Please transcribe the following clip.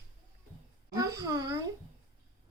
ต้นหอม.